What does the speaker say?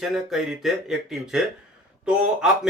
છે ને કઈ રીતે એક્ટિવ છે. તો આપ.